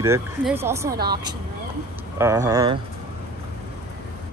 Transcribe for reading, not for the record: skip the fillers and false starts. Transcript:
Dick. There's also an auction room. Uh-huh.